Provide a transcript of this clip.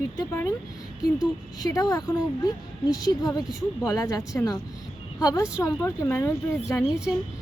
ফিরতে পারেন, কিন্তু সেটাও এখনও অবধি নিশ্চিতভাবে কিছু বলা যাচ্ছে না। হাবাস সম্পর্কে ম্যানুয়েল পেরেজ জানিয়েছেন,